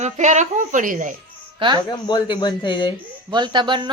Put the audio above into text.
ફેર શું પડી જાય કા? તો કેમ બોલતી બંધ થઈ જાય? બોલતા બંધ.